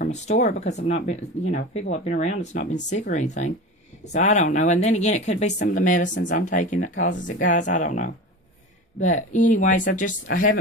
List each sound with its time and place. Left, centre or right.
0.0 s speech: left